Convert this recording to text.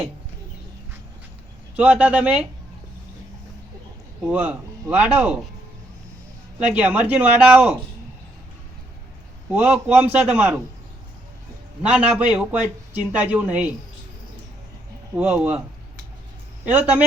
શું હતા તમે? ઉવ વાડો એટલે ગેમરજીન વાડા આવો. ઉવ કોમ છે તમારું. ના ના ભાઈ, એવું કોઈ ચિંતા જેવું નહીં. ઉવ ઉવ એ તો તમે.